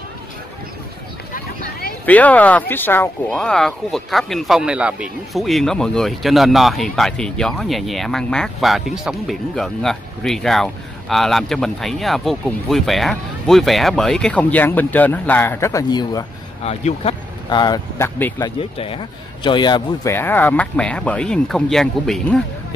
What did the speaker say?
Phía sau của khu vực tháp Nghinh Phong này là biển Phú Yên đó mọi người, cho nên hiện tại thì gió nhẹ nhẹ mang mát và tiếng sóng biển gợn rì rào, làm cho mình thấy vô cùng vui vẻ. Vui vẻ bởi cái không gian bên trên là rất là nhiều du khách, đặc biệt là giới trẻ, rồi vui vẻ mát mẻ bởi không gian của biển.